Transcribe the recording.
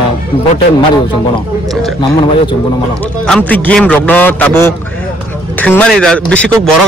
Important mario chwng bono. Nangmani bagwi chwng bono mano. Amtwi game rokno tabuk thwngmani da bisi kok borok.